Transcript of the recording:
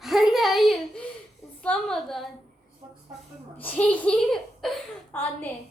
Anne hayır. Islanmadan. Islak ıslak durma. Şey anne.